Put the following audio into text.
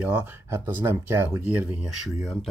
Hát az nem kell, hogy érvényesüljön.